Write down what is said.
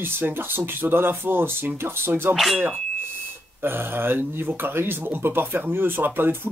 C'est un garçon qui se donne à fond, c'est un garçon exemplaire. Niveau charisme, on peut pas faire mieux sur la planète foot.